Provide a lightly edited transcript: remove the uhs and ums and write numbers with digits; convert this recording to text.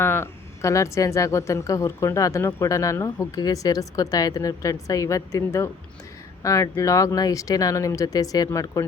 Colour change ಆಗೋ ತನಕ ಹುರ್ಕೊಂಡು ಅದನ್ನು ಕೂಡ ನಾನು ಹುಗ್ಗಿಗೆ ಸೇರಿಸ್ಕೊತಾ ಇದ್ದೀನಿ ಫ್ರೆಂಡ್ಸ. ಇವತ್ತಿಂದು ವ್ಲಾಗ್ನ ಇಷ್ಟೇ ನಾನು ನಿಮ್ಮ ಜೊತೆ ಶೇರ್ ಮಾಡ್ಕೊಂಡು.